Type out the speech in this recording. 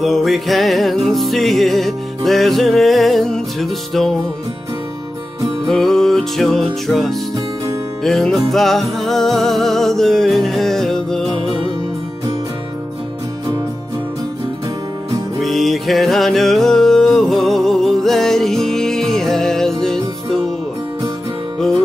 Though we can see it, there's an end to the storm. Put your trust in the Father in heaven. We cannot know that He has in store.